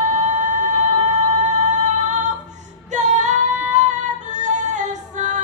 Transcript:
God bless.